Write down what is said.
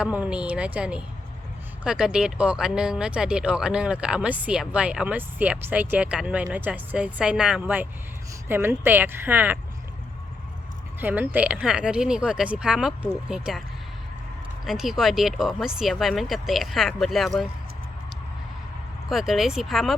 หม่องนี้นะจ้ะนี่ ก้อยก็เด็ดออกอันนึงเนาะจ้ะเด็ดออกอันนึงแล้วก็เอามาเสียบไว้เอามาเสียบใส่แจกันไว้เนาะจ้ะใส่น้ำไว้ ให้มันแตกหาก ให้มันแตกหากแล้วที่นี่ก้อยก็สิพามาปลูกนี่จ้ะ อันที่ก้อยเด็ดออกมาเสียบไว้มันก็แตกหากเบิดแล้วเบิ่ง ก้อยก็เลยสิพามา